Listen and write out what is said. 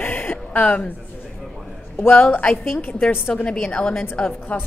Well, I think there's still going to be an element of